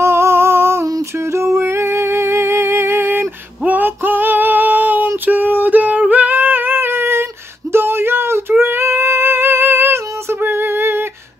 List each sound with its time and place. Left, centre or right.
0.0 s humming: right
1.3 s music: right
3.6 s music: right
7.7 s a sound: right
10.4 s music: right